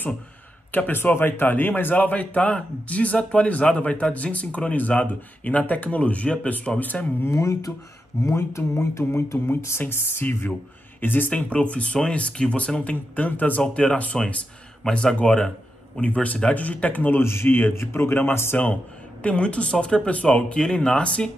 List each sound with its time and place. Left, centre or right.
0.7 s speech: left
1.1 s a man's voice: left
7.2 s speech: left
9.8 s speech: left
11.3 s a man's voice: left
13.6 s a man's voice: left
16.0 s a man's voice: left
17.2 s speech: left
17.7 s speech: left
19.2 s a man's voice: left